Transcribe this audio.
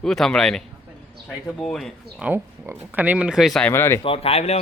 อู้ทำอะไรนี่ ใส่เทอร์โบเนี่ย เอ้าคันนี้มันเคยใส่มาแล้วดิ ถอดขายไปแล้ว